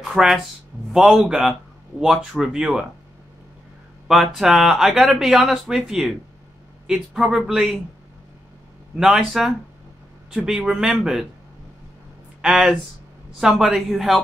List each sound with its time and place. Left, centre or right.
0.0 s speech: centre
4.1 s speech: centre
8.9 s speech: centre
12.4 s speech: centre